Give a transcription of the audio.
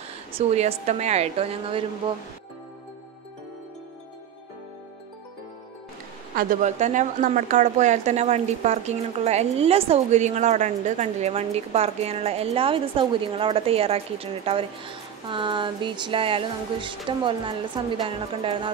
സൂര്യാസ്തമയമായിട്ടോ ഞങ്ങൾ വരുമ്പോൾ. അതുപോലെ തന്നെ നമ്മൾക്ക് അവിടെ പോയാൽ തന്നെ വണ്ടി പാർക്കിങ്ങിനൊക്കെയുള്ള എല്ലാ സൗകര്യങ്ങളും അവിടെ ഉണ്ട്. കണ്ടില്ലേ, വണ്ടി പാർക്ക് ചെയ്യാനുള്ള എല്ലാവിധ സൗകര്യങ്ങളും അവിടെ തയ്യാറാക്കിയിട്ടുണ്ട് കേട്ടോ അവർ. ബീച്ചിലായാലും നമുക്ക് ഇഷ്ടം പോലെ നല്ല സംവിധാനങ്ങളൊക്കെ ഉണ്ടായിരുന്നു.